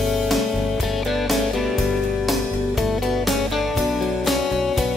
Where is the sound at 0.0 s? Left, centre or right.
Centre.